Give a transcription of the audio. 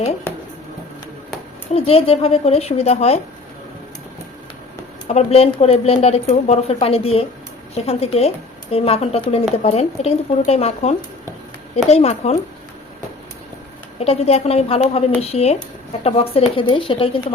মানে যে যেভাবে করে সুবিধা হয়। আবার ব্লেন্ড করে ব্লেন্ডার একটু বরফের পানি দিয়ে সেখান থেকে এই মাখনটা তুলে নিতে পারেন। এটা কিন্তু পুরোটাই মাখন, এটাই মাখন। এটা যদি এখন আমি ভালোভাবে মিশিয়ে একটা বক্সে রেখে দিই, সেটাই কিন্তু।